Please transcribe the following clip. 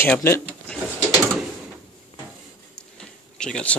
Cabinet. Actually got some.